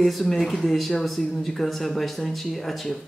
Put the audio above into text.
Isso meio que deixa o signo de Câncer bastante ativo.